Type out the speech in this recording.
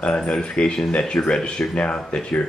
notification that you're registered now, that you're